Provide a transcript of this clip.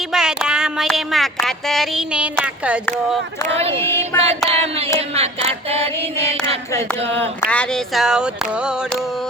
બદામ એમાં કાતરીને નાખજો. થોડી બદામ એમાં કાતરીને નાખજો. હારે સૌ થોડું.